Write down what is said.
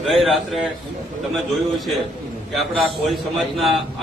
ગઈ રાત્રે તમે જોયું છે કે આપણા કોઈ સમાજના.